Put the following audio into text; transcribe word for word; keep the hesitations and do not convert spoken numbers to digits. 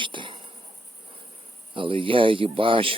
Але я її бачу.